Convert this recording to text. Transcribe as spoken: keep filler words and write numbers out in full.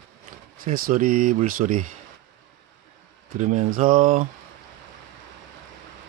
새소리, 물소리 들으면서.